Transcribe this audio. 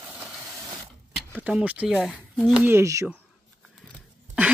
Потому что я не езжу.